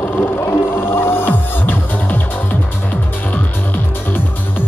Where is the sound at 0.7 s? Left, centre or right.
Left.